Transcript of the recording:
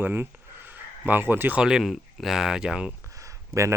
มือน บางคนที่เขาเล่นอย่าง แบรนด์